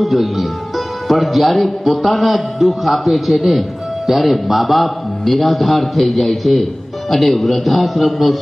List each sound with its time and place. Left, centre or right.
0.0 s a man's voice: centre